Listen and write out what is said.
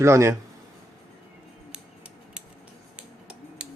Zasilanie.